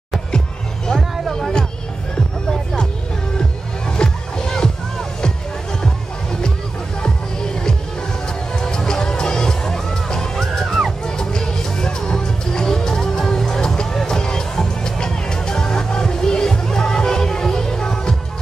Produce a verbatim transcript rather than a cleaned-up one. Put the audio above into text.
गणा आयलो गणा.